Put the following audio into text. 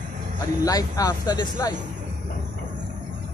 Or the life after this life.